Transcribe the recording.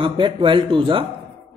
यहाँ पे 12 2 जा।